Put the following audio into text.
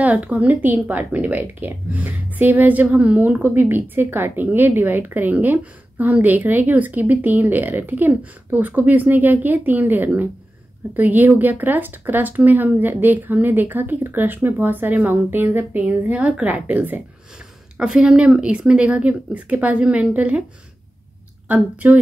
अर्थ को हमने तीन पार्ट में डिवाइड किया है। सेम एज जब हम मून को भी बीच से काटेंगे, डिवाइड करेंगे, तो हम देख रहे हैं कि उसकी भी तीन लेयर है, ठीक है। तो उसको भी उसने क्या किया है, तीन लेयर में। तो ये हो गया क्रस्ट। क्रस्ट में हमने देखा कि क्रस्ट में बहुत सारे माउंटेन्स हैं, प्लेन्स हैं और क्रेटर्स हैं। और फिर हमने इसमें देखा कि इसके पास भी मेंटल है। अब जो